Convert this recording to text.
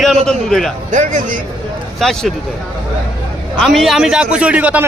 Litre মতন দুধ এটা। 1.5 কেজি। 400 দুধ। আমি যা কইছি ওইটি কথা।